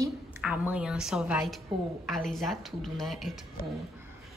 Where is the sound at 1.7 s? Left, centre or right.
Centre.